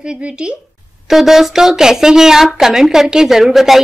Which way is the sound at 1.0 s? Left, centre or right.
Centre.